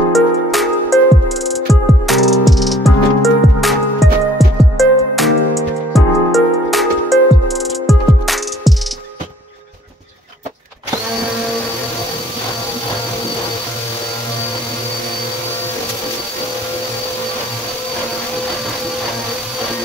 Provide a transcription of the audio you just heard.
(no speech)